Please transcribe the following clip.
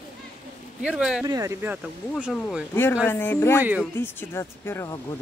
1 ноября, ребята, боже мой. 1 ноября 2021 года.